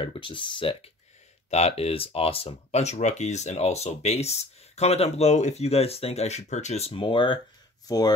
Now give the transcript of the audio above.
Which is sick. That is awesome. A bunch of rookies and also base. Comment down below if you guys think I should purchase more for